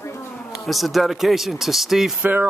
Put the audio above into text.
This is a dedication to Steve Farrell.